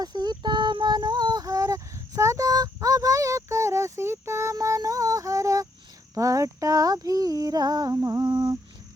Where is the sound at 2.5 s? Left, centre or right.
Right.